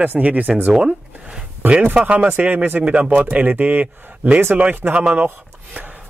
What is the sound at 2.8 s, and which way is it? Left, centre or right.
Speech, right.